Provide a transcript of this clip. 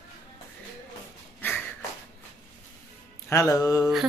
Hello.